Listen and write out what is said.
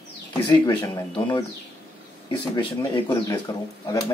किसी इक्वेशन में, दोनों इस इक्वेशन में एक को रिप्लेस करूं, अगर मैं।